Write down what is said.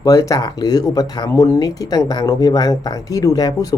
บริจาคหรืออุปถัมภ์มูลนิธิต่างๆโรงพยาบาลต่างๆ ที่ดูแลผู้สูง